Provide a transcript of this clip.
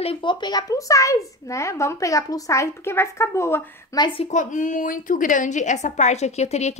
Falei, vou pegar plus size, né? Vamos pegar plus size porque vai ficar boa. Mas ficou muito grande essa parte aqui, eu teria que